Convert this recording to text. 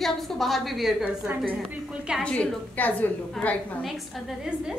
आप इसको बाहर भी वियर कर सकते हैं। बिल्कुल casual look. Casual look, right ma'am. Next other is this.